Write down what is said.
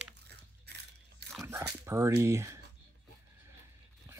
Brock Purdy.